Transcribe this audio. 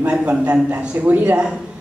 Con tanta seguridad.